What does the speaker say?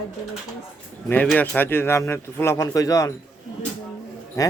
মেয়ে বিয়ার সাহায্য। আপনার তো ফুলাফান কয়জন? হ্যাঁ।